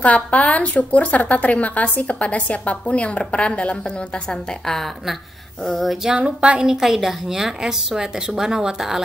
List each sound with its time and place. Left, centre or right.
0.0 s a woman's voice: left
4.3 s a woman's voice: centre
6.1 s speech: right
6.7 s a woman's voice: centre